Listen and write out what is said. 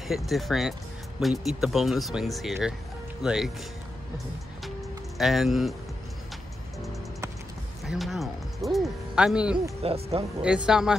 Hit different when you eat the boneless wings here. Like, and I don't know. Ooh, I mean, that skunk it's not my